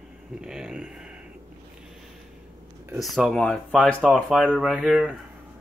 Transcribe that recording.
And it's my 5-star fighter right here.